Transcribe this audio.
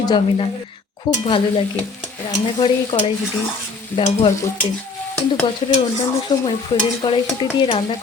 জমে না। খুব ভালো লাগে রান্নাঘরে এই কড়াইশুঁটি ব্যবহার করতে। কিন্তু বছরের অন্যান্য সময় ফ্রোজেন কড়াইশুঁটি দিয়ে রান্না।